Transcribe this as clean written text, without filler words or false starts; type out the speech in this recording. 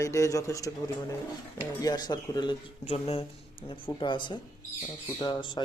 সাইডে যথেষ্ট পরিমাণে এয়ার সার্কুলের জন্য ফুটা আছে, ফুটা।